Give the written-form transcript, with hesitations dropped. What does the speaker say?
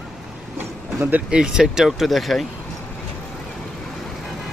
আপনাদের এই সাইডটাও একটু দেখাই।